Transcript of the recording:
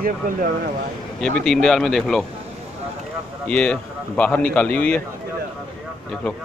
ये भी 3 रियाल में देख लो, ये बाहर निकाली हुई है, देख लो।